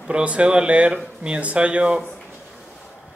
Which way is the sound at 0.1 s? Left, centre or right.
Centre.